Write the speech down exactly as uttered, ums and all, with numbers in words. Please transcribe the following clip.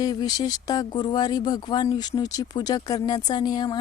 विशेषतः गुरुवारी भगवान विष्णूची पूजा करण्याचा नियम.